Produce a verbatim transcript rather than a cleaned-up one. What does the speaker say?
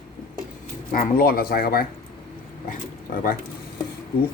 น้ำมันร้อนแล้วใส่เข้าไป ไปใส่ไป ดู